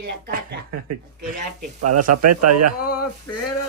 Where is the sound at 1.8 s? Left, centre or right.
Right.